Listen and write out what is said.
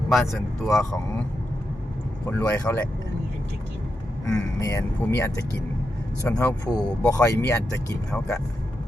บ้านส่วนตัวของคนรวยเขาแหละ ผู้มีอันจะกิน แม่น ผู้มีอันจะกิน ส่วนเฮาผู้บ่ค่อยมีอันจะกิน เฮากะ